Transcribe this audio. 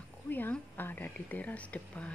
Aku yang ada di teras depan.